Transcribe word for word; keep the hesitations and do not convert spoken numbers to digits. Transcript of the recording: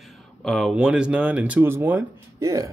Uh, one is none and two is one. Yeah.